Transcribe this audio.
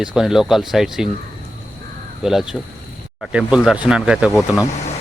తీసుకొని local sight seeing వెళ్ళచ్చు. ఆ టెంపుల్ దర్శనానికి అయితే పోతున్నాం.